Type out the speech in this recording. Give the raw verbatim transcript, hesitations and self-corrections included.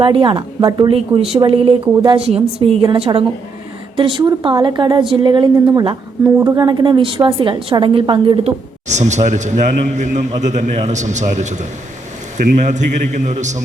പരിപാടിയാണ് വട്ടുള്ളി കുരിശുപള്ളിയിലെ കൂദാശയും സ്വീകരണ ചടങ്ങും. തൃശൂർ, പാലക്കാട് ജില്ലകളിൽ നിന്നുമുള്ള നൂറുകണക്കിന് വിശ്വാസികൾ ചടങ്ങിൽ പങ്കെടുത്തു. സംസാരിച്ച് ഞാനും ഇന്നും അത് തന്നെയാണ് സംസാരിച്ചത്. തിന്മ അധികരിക്കുന്ന ഒരു.